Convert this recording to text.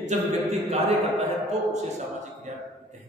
जब व्यक्ति कार्य करता है तो उसे सामाजिक क्रिया कहते हैं।